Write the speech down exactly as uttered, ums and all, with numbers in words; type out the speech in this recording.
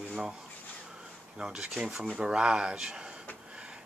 You know, you know, just came from the garage.